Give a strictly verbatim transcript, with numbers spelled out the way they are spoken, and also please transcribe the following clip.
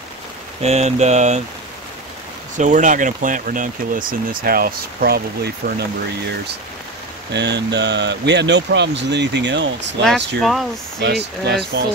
And uh, so we're not gonna plant ranunculus in this house probably for a number of years. And uh, we had no problems with anything else last, last year. Fall, last, uh, last fall.